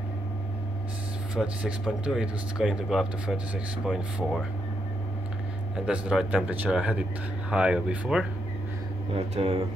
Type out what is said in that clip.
36.2, it is going to go up to 36.4, and that's the right temperature. I had it higher before, but